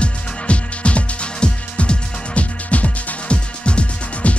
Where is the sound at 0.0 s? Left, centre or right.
Left.